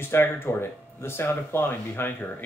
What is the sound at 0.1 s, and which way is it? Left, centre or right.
Speech, left.